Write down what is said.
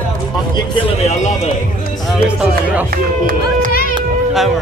You're killing me, I love it. We started rough.